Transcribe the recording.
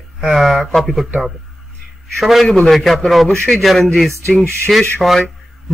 Copy করতে হবে। সবার আগে বলে রাখি, আপনারা অবশ্যই জানেন যে স্ট্রিং শেষ হয়।